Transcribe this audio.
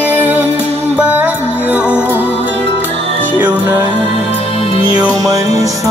Bé nhỏ chiều nay nhiều mây.